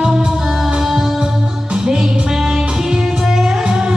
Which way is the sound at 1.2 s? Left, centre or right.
Centre.